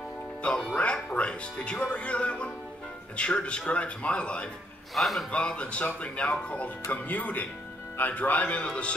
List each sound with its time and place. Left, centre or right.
0.4 s speech: left
4.9 s a man's voice: centre
5.3 s speech: left